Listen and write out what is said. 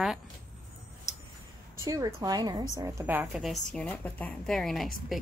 Two recliners are at the back of this unit with that very nice big